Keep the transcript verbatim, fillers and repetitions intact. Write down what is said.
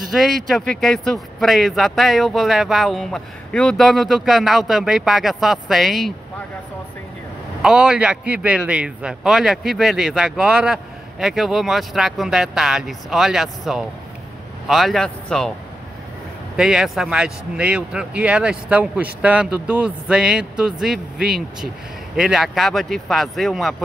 Gente, eu fiquei surpresa, até eu vou levar uma. E o dono do canal também paga só cem. Paga só cem reais. Olha que beleza, olha que beleza. Agora é que eu vou mostrar com detalhes. Olha só, olha só. Tem essa mais neutra e elas estão custando duzentos e vinte. Ele acaba de fazer uma